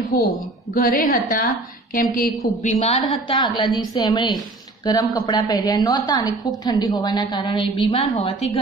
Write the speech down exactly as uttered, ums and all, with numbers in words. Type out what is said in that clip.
Home, ઘરે હતા, કેમ કે એ ખૂબ બીમાર હતા. આગલા દિવસે એમણે ગરમ કપડાં પહેર્યા નહોતા અને ખૂબ ઠંડી હોવાના કારણે બીમાર હોવાથી.